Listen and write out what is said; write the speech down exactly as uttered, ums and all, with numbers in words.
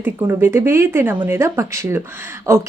ತಿಕ್ಕುಂಡು ಬೇತೆ ಬೇತೆ ನಮೂನೆದ ಪಕ್ಷಿಲು. ಓಕೆ.